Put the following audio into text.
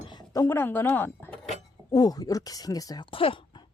동그란 거는 오, 이렇게 생겼어요. 커요.